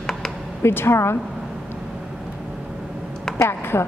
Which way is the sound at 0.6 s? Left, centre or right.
Left.